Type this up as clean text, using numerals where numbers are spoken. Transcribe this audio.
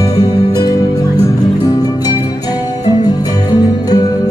(no speech)